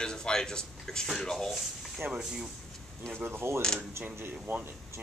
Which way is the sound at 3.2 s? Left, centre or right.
Right.